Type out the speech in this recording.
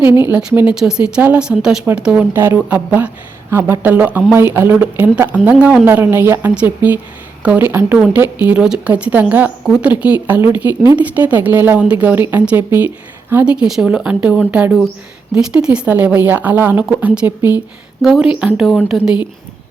లక్ష్మిని చూసి చాలా సంతోషపడుతూ ఉంటారు. అబ్బా, ఆ బట్టల్లో అమ్మాయి అల్లుడు ఎంత అందంగా ఉన్నారోనయ్యా అని చెప్పి గౌరీ అంటూ ఉంటే, ఈరోజు ఖచ్చితంగా కూతురికి అల్లుడికి నీ దిష్టే తగిలేలా ఉంది గౌరీ అని చెప్పి ఆదికేశవులు అంటూ ఉంటాడు. దిష్టి తీస్తలేవయ్యా, అలా అనుకు అని చెప్పి గౌరీ అంటూ ఉంటుంది.